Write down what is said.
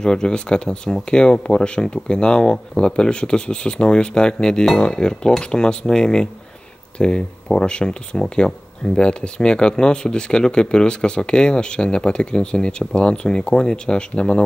Žodžiu, viską ten sumokėjau, porą šimtų kainavo, lapelius šitus visus naujus perknedijo ir plokštumas nuėmė, tai porą šimtų sumokėjau. Bet esmė, kad, nu, su diskeliu kaip ir viskas okei, aš čia nepatikrinsiu nei čia balansų, nei ko, nei čia aš nemanau,